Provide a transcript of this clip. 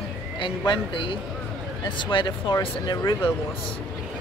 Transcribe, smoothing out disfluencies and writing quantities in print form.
And Wembley, that's where the forest and the river was.